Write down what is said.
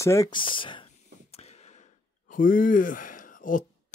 6, 7, 8.